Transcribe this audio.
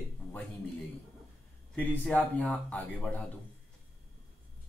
वहीं मिलेगी। फिर इसे आप यहाँ आगे बढ़ा दो।